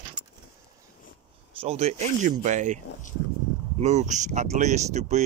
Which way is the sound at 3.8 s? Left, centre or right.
Right.